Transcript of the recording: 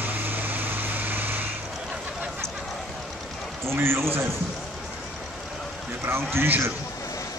Onkel Josef, wir brauchen T-Shirt.